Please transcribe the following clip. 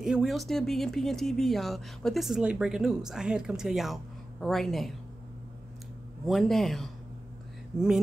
It will still be in PNTV, y'all. But this is late breaking news. I had to come tell y'all right now. One down. Many.